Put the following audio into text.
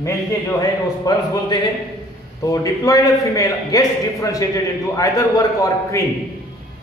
Mail के जो है वो स्पर्म्स बोलते हैं। तो diploid female gets differentiated into either worker or queen.